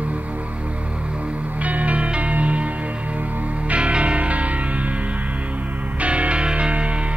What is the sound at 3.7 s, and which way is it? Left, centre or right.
Music, right.